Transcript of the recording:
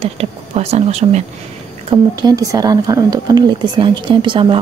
Terhadap kepuasan konsumen. Kemudian disarankan untuk peneliti selanjutnya bisa melakukan.